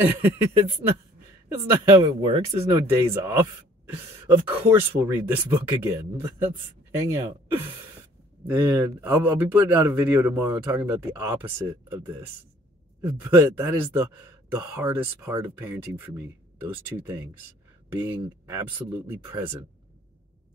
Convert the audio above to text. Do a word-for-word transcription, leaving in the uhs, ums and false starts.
It's not, that's not how it works. There's no days off. Of course we'll read this book again. Let's hang out. And I'll, I'll be putting out a video tomorrow talking about the opposite of this. But that is the, the hardest part of parenting for me. Those two things. Being absolutely present.